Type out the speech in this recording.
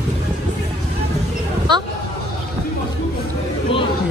Huh?